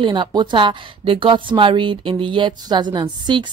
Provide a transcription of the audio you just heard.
Akpotha, they got married in the year 2006.